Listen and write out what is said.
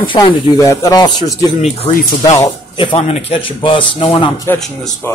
I'm trying to do that. That officer's giving me grief about if I'm going to catch a bus, knowing I'm catching this bus.